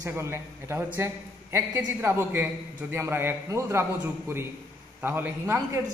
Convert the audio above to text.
করলে এটা হচ্ছে 1 কেজি দ্রাবকে যদি আমরা 1 মোল দ্রাব যোগ করি তাহলে হিমাঙ্কের।